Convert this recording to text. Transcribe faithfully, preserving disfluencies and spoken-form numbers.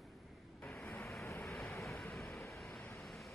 (no speech)